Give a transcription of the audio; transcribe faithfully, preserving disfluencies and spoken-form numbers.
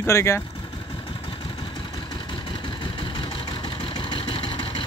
करे क्या?